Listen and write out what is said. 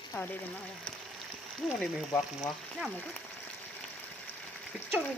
Ah, di na maawa. No, ni may hubak mo ah. Na mo ko. Picture.